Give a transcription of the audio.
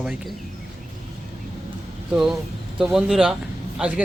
সবাইকে। তো বন্ধুরা, আজকে।